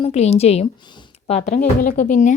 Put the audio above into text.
Clean ചെയ്യും. പാത്രം കഴുകലൊക്കെ പിന്നെ.